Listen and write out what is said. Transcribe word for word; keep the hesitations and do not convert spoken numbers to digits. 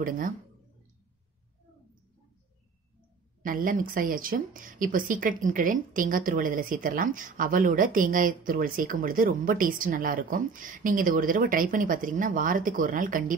விடுங்க. நல்லா மிக்ஸ் ஆயாச்சு. இப்போ சீக்ரெட் இன்க்ரீடியன்ட் தேங்காய் துருவல் இதில் சேர்த்துடலாம். அவளோட தேங்காய் துருவல் சேர்க்கும் பொழுது ரொம்ப டேஸ்ட் நல்லாயிருக்கும். நீங்கள் இதை ஒரு தடவை ட்ரை பண்ணி பார்த்துட்டிங்கன்னா வாரத்துக்கு ஒரு நாள் கண்டிப்பாக.